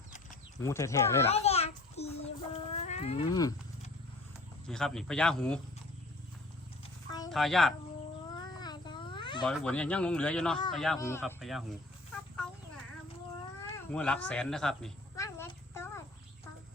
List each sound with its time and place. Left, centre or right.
0.6 s a child's voice: centre
2.8 s cat: centre
4.7 s speech: centre
7.3 s speech: centre
8.3 s a sound: centre
9.5 s speech: centre
13.7 s cat: centre